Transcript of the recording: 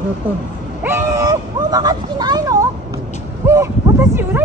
やったんです。大間が好きないの？私裏。